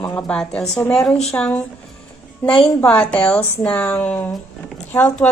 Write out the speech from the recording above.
Mga bottles. So, meron siyang 9 bottles ng Health.